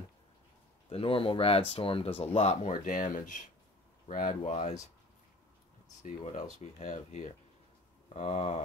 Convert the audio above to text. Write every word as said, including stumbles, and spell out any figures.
The normal Radstorm does a lot more damage, rad-wise. Let's see what else we have here. Ah.